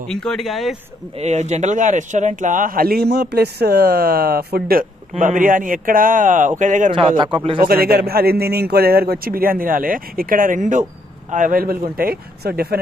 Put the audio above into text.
ఇంకోటి guys, general గా restaurant లా haleem plus food biryani ఎక్కడ ఒక దగ్గర ఉండదు. తక్కువ places ఒక దగ్గర హలీం తిని ఇంకో దగ్గరకు వచ్చి బిర్యానీ తినాలి. ఇక్కడ రెండు అవైలబుల్గా ఉంటాయి. సో.